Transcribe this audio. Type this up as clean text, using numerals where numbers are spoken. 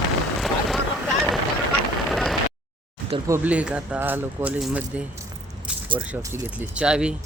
तर पब्लिक, आता आलो कॉलेजमध्ये, वर्कशॉपची घेतली चावी.